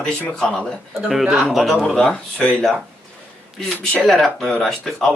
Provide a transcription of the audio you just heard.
Kardeşimin kanalı. O da burada. Evet, onu da O da burada. Söyle. Biz bir şeyler yapmaya uğraştık.